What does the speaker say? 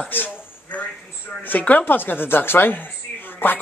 Say, Grandpa's got the ducks, right? Quack.